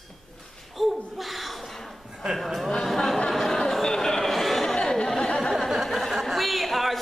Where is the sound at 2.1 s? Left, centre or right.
Centre.